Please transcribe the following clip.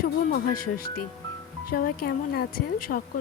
শুভ মহাষষ্ঠী। সবাই কেমন আছেন? সকল।